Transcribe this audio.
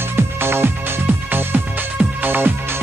(no speech)